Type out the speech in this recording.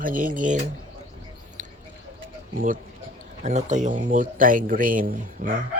Kagigil. Ano to yung multigrain, no?